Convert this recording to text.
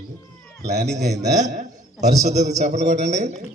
Planning అయిందా? పరిశుద్ధత చెప్పలు కొట్టండి.